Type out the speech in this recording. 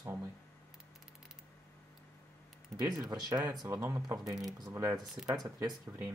Безель вращается в одном направлении и позволяет засекать отрезки времени.